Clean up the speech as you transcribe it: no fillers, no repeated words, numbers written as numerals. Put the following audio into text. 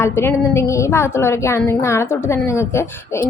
താല്പര്യം ഉണ്ടെന്നുണ്ടെങ്കിൽ ഈ ഭാഗത്തുള്ളവരൊക്കെ ആണെന്നുണ്ടെങ്കിൽ നാളെ തൊട്ട് തന്നെ നിങ്ങൾക്ക്.